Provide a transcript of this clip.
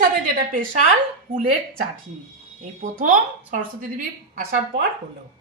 সাথে যেটা স্পেশাল, কুলের চাটনি। এই প্রথম সরস্বতী দেবী আসার পর হলো।